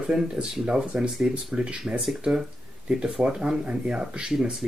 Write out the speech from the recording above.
Godwin, der sich im Laufe seines Lebens politisch mäßigte, lebte fortan ein eher abgeschiedenes